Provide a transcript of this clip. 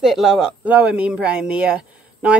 That lower membrane there, nice.